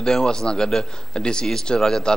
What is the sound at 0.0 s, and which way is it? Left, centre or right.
A man's voice, centre.